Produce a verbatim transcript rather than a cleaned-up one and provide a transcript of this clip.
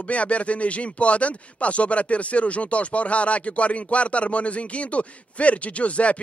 Bem aberto, Energia Important, passou para terceiro junto aos Power Hará, que corre em quarto, Harmonious em quinto, Verde Giuseppe.